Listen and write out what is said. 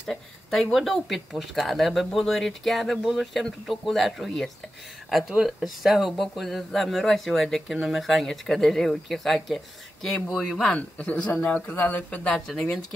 Та й воду підпускали, аби було рідке, аби було з чим ту кулешу їсти. А тут з цього боку за Миросіва, де кіномеханічка, де жив у тій хаті, який був Іван, за нього казали Федачини, він такий.